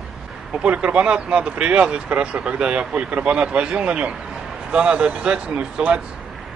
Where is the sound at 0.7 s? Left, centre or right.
Right.